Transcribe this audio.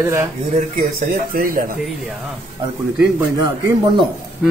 இதுல இருக்கு, சரியா தெரியல. தெரியலையா? அது கொஞ்சம் க்ளீன் பண்ணி தான் க்ளீன் பண்ணோம்.